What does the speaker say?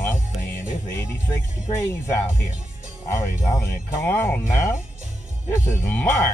I'm saying it's 86 degrees out here. I mean, come on now. This is March.